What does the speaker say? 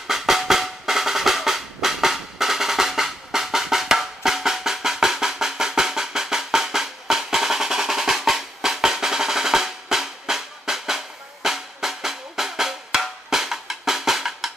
(no speech)